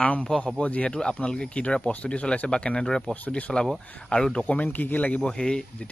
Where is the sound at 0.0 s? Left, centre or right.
Left.